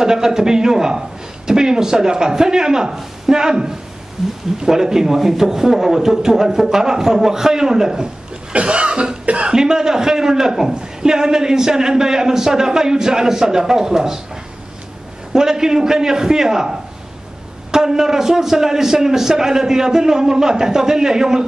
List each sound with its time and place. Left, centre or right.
0.0 s a man's voice: centre
8.5 s cough: right
9.5 s a man's voice: centre
15.3 s a man's voice: centre